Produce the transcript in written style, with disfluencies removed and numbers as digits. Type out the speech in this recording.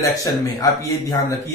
Direction में, आप ये ध्यान रखिए।